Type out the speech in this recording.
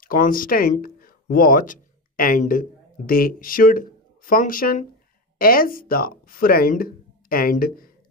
constant watch and they should function as the friend and